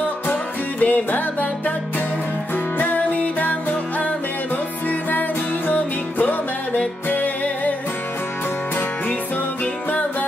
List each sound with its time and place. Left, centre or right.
0.3 s music: left
2.8 s music: left
5.7 s music: left